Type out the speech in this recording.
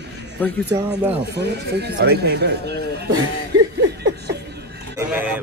Fuck you talking about? Fuck you. Oh, they came back. Hey man.